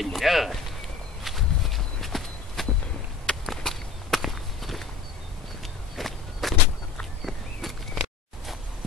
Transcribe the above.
เด้อ